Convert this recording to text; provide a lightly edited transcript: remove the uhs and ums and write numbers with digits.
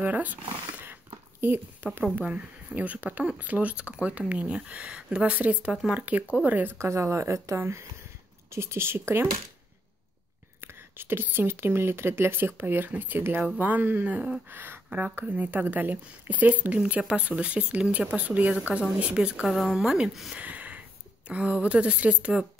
Раз. И попробуем. И уже потом сложится какое-то мнение. Два средства от марки Ecover я заказала. Это чистящий крем 473 мл для всех поверхностей, для ванны, раковины и так далее. И средство для мытья посуды. Средство для мытья посуды я заказала не себе, заказала маме. Вот это средство.